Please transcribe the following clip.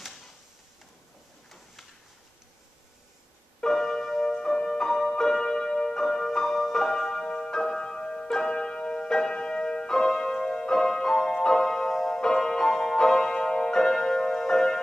(no speech)